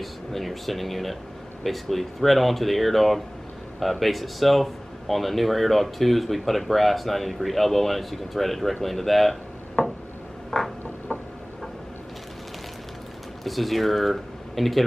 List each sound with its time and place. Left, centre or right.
0.0 s speech: centre
9.8 s a sound: centre
13.4 s speech: centre